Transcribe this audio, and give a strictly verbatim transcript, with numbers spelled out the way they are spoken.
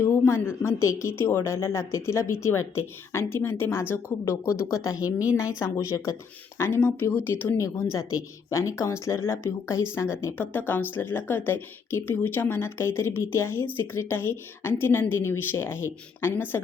पिहू म्हण म्हणते की ती ओरडायला लागते, तिला भीती वाटते आणि ती म्हणते, माझं खूप डोकं दुखत आहे, मी नाही सांगू शकत. आणि मग पिहू तिथून निघून जाते आणि काउन्सिलरला पिहू काहीच सांगत नाही. फक्त काउन्सिलरला कळतं आहे की पिहूच्या मनात काहीतरी भीती आहे, सिक्रेट आहे आणि ती नंदिनीविषयी आहे. आणि मग सगळे.